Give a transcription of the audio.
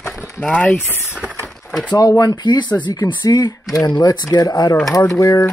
Nice. It's all one piece, as you can see. Then let's get at our hardware.